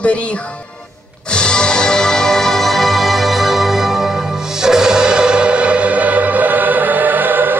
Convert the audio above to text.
Беріг.